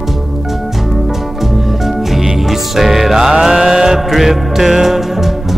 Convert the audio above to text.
He said, I've drifted.